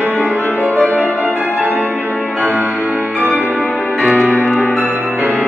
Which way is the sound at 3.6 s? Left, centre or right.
Left.